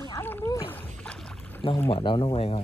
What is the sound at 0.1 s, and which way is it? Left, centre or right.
Splash, centre.